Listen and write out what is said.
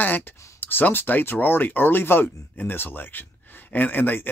Some states are already early voting in this election. And